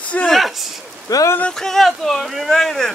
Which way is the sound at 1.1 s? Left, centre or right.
Left.